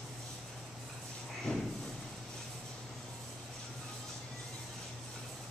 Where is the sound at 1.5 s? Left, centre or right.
Centre.